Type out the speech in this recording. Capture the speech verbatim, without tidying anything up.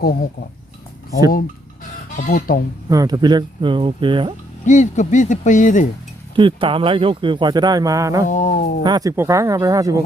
กหกอ่ะเขาเขาพูดตรง เออแต่พี่เล็กเออโอเคอะ ยี่เกือบยี่สิบปีสิ ที่ตามไลฟ์เขาคือกว่าจะได้มานะ โอ้ ห้าสิบกว่าครั้งอะไปห้าสิบกว่า